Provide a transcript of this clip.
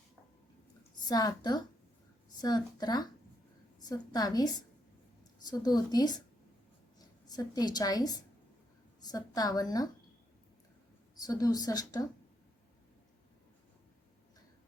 7, 17, 27, 37, 47, 57, 67.